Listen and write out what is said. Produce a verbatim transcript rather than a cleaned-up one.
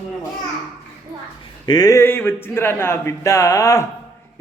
ఏయ్, వచ్చిందిరా నా బిడ్డ.